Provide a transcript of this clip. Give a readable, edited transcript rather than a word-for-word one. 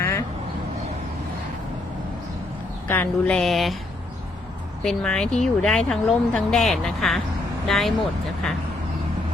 การดูแล เป็นไม้ที่อยู่ได้ทั้งร่มทั้งแดดนะคะ ได้หมดนะคะ